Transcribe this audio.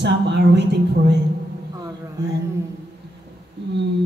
Some are waiting for it. Alright. And